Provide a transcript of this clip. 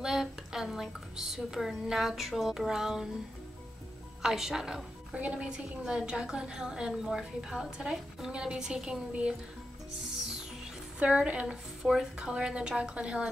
Lip and like super natural brown eyeshadow. We're going to be taking the Jaclyn Hill and Morphe palette today. I'm going to be taking the third and fourth color in the Jaclyn Hill and